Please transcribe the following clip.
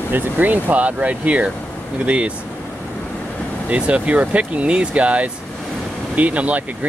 There's a green pod right here. Look at these. See, so if you were picking these guys, eating them like a green